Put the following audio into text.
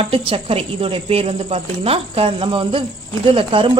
நாட்டு சர்க்கரை இதோடைய பேர் வந்து பார்த்தீங்கன்னா நம்ம வந்து இதில் கரும்பு.